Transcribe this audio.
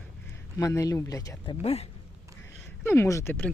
Мене люблять АТБ. Ну, можете, в принципі.